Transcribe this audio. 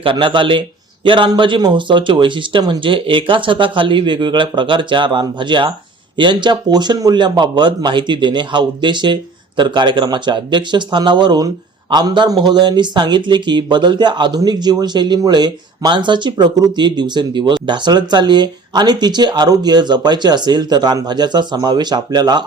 करण्यात आले. या रानभाजी महोत्सवाचे वैशिष्ट्य म्हणजे एकाच छताखाली वेगवेगळ्या प्रकारच्या रानभाज्या यांच्या पोषण मूल्याबाबत माहिती देणे हा उद्देश आहे. तर कार्यक्रमाच्या अध्यक्षस्थानावरून आमदार महोदयांनी सांगितले की बदलत्या आधुनिक जीवनशैलीमुळे माणसाची प्रकृती दिवसेंदिवस ढासळत चालली आहे आणि तिचे आरोग्य जपायचे असेल तर रानभाज्याचा समावेश आपल्याला.